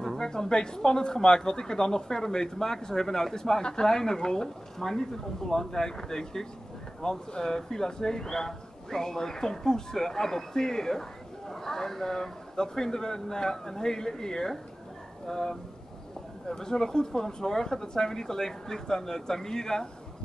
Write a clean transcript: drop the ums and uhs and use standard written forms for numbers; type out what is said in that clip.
Het werd dan een beetje spannend gemaakt wat ik er dan nog verder mee te maken zou hebben. Nou, het is maar een kleine rol, maar niet een onbelangrijke, denk ik. Want Villa Zebra zal Tom Poes adopteren. En dat vinden we een hele eer. We zullen goed voor hem zorgen. Dat zijn we niet alleen verplicht aan Tamira.